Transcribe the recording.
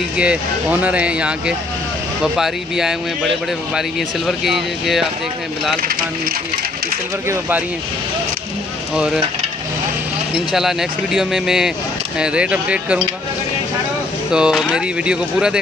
के ओनर हैं यहाँ के, व्यापारी भी आए हुए हैं, बड़े बड़े व्यापारी भी हैं। सिल्वर के ये आप देख रहे हैं बिलाल पठान, ये सिल्वर के व्यापारी हैं। और इंशाल्लाह नेक्स्ट वीडियो में मैं रेट अपडेट करूँगा, तो मेरी वीडियो को पूरा देख।